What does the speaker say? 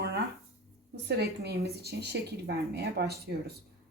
Sonra mısır ekmeğimiz için şekil vermeye başlıyoruz.